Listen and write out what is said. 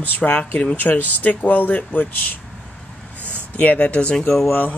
Sprocket, and we try to stick weld it, which, yeah, that doesn't go well.